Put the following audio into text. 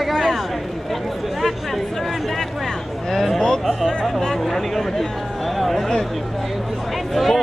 Background, sir, and background. And both. Uh-oh, we're running over people.